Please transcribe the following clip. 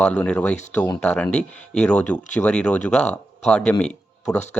వాళ్ళు నిర్వహిస్తూ ఉంటారండి. ఈరోజు చివరి రోజుగా పాడ్యమి.